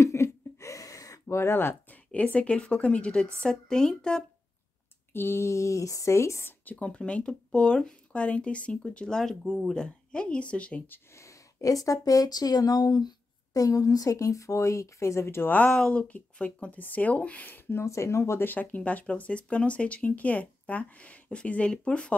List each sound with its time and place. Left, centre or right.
0.0 s a sound: left
1.2 s speech: left
2.1 s speech: left
5.1 s speech: left
6.6 s speech: left
11.1 s speech: left
15.4 s speech: left
15.7 s speech: centre
17.5 s speech: left
17.8 s speech: left
18.4 s speech: left